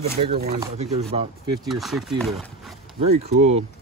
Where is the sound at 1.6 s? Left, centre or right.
Centre.